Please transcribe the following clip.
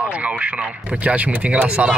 Gaúcho, não. Porque acho muito engraçado a